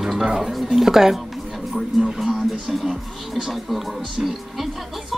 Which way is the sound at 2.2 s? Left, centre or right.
Right.